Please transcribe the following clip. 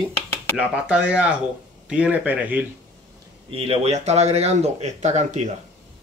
La pasta de ajo tiene perejil y le voy a estar agregando esta cantidad.